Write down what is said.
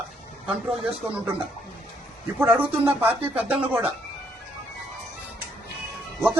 Control చేసుకొని ఉంటున్నా. ఇప్పుడు అడుగుతున్న పార్టీ పెద్దలను కూడా ఒక